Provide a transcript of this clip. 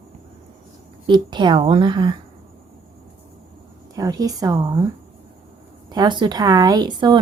ปิดแถวนะคะ แถวที่2แถวสุดท้ายโซ่